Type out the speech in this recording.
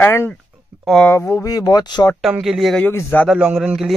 And वो भी बहुत शॉर्ट टर्म के लिए गई होगी, ज़्यादा लॉन्ग रन के लिए।